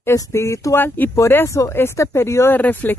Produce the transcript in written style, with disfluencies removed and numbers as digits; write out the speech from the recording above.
espiritual, y por eso este periodo de reflexión.